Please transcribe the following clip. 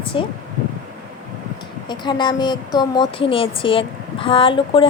এখানে আমি একদম মথে নিয়েছি, ভালো করে।